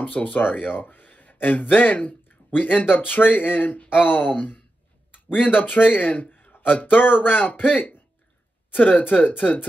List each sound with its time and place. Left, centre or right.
0.0 s speech: left